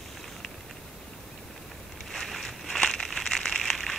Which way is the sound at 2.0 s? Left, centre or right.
Centre.